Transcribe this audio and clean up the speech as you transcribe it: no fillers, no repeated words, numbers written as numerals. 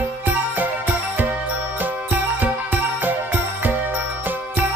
(no speech)